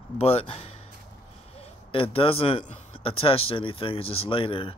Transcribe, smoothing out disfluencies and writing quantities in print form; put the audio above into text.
But it doesn't attach to anything. It just lay there.